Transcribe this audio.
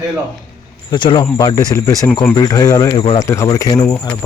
তো চলো, birthday celebration complete হয়ে গেল, এরপর রাতের খাবার খেয়ে নেবো। আর।